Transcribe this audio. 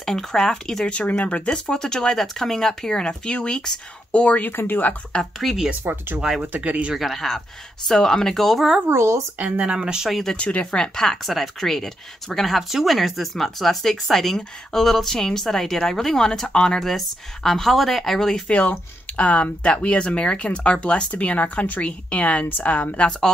And craft either to remember this 4th of July that's coming up here in a few weeks, or you can do a previous 4th of July with the goodies you're going to have. So I'm going to go over our rules, and then I'm going to show you the two different packs that I've created. So we're going to have two winners this month. So that's the exciting little change that I did. I really wanted to honor this holiday. I really feel that we as Americans are blessed to be in our country, and that's all.